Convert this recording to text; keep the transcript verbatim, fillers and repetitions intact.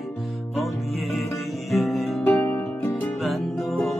On yediye ben.